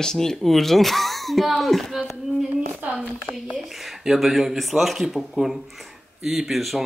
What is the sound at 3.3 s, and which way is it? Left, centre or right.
Speech, centre.